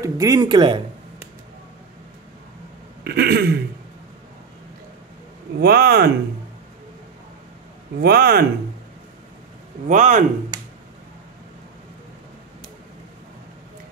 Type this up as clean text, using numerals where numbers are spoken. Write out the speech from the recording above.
Green color. 1 1 1.